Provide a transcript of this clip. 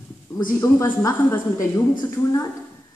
Muss ich irgendwas machen, was mit der Jugend zu tun hat?